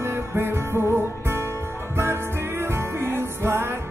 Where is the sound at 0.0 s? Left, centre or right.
Right.